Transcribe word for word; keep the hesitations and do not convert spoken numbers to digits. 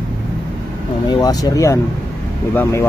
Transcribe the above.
Oh, may washer yan. Diba? May